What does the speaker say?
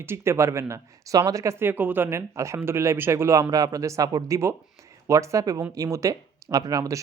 টিকতে পারবেন না। সো আমাদের কাছ থেকে কবুতর নেন, আলহামদুলিল্লাহ এই বিষয়গুলো আমরা আপনাদের সাপোর্ট দিব। হোয়াটসঅ্যাপ এবং ইমোতে আপনারা আমাদের।